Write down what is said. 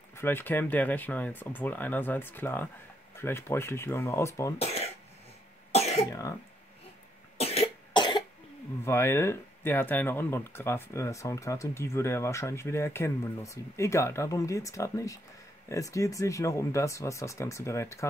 Vielleicht käme der Rechner jetzt, obwohl einerseits klar, vielleicht bräuchte ich ihn nur ausbauen. Ja. Weil der hat eine Onboard-Soundkarte und die würde er wahrscheinlich wieder erkennen, Windows 7. Egal, darum geht's gerade nicht. Es geht sich noch um das, was das ganze Gerät kann.